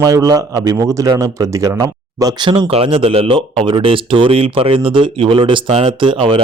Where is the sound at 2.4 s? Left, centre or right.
Right.